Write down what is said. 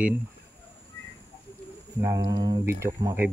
Ng video ko mga kaibigan.